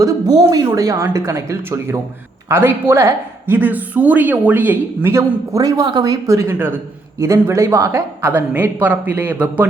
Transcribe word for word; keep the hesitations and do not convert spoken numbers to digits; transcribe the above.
பூமியினுடைய ஆண்டு கணக்கில் சொல்கிறோம். அதை போல இது சூரிய ஒளியை மிகவும் குறைவாகவே பெறுகின்றது. இதன் விளைவாக அதன் மேற்பரப்பிலே வெப்ப.